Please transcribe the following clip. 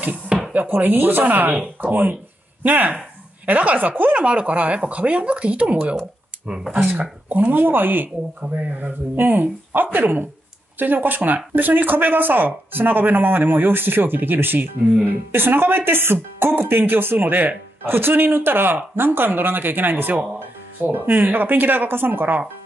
いや、これいいじゃない。かわいい。ねえ。だからさ、こういうのもあるから、やっぱ壁やんなくていいと思うよ。うん、確かに。このままがいい。ここは壁やらずに。うん。合ってるもん。全然おかしくない。別に壁がさ、砂壁のままでも洋室表記できるし。うん。で、砂壁ってすっごくペンキを吸うので、普通に塗ったら何回も塗らなきゃいけないんですよ。そうなんですね。うん。だからペンキ代がかさむから。